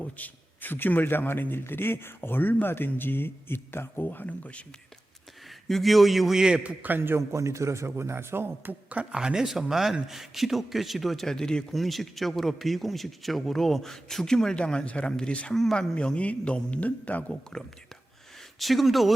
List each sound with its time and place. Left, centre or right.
0.0 s a man's voice: left
5.6 s speech: centre
6.6 s a man's voice: right
6.9 s a man's voice: right
7.2 s a man's voice: right
9.1 s speech: centre
11.7 s speech: centre; by 15.5 s left
15.5 s speech: centre; by 17.3 s left
18.6 s speech: centre